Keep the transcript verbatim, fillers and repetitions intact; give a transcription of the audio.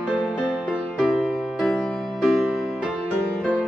(no speech)